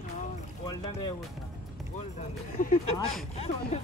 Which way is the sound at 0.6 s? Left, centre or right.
Centre.